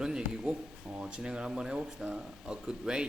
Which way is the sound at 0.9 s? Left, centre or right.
Right.